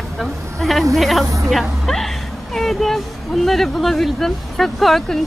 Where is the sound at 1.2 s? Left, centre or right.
Right.